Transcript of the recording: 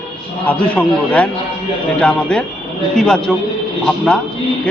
সাধুসঙ্গ দেন, যেটা আমাদের ইতিবাচক ভাবনাকে।